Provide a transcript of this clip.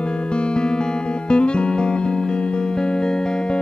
(no speech)